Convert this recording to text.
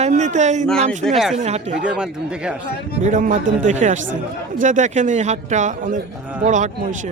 এমনিতে এই নাম শুনে আসছেন এই হাটে? ভিডিওর মাধ্যমে দেখে আসছি। ভিডিওর মাধ্যমে দেখে আসছেন। যে দেখেন এই হাটটা অনেক বড় হাট মহিষের।